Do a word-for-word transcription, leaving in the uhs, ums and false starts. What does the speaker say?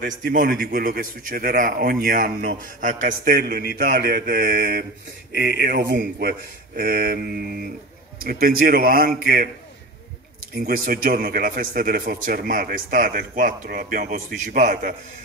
Testimone di quello che succederà ogni anno a Castello, in Italia e, e, e ovunque. Ehm, il pensiero va anche in questo giorno che la festa delle Forze Armate è stata il quattro, l'abbiamo posticipata.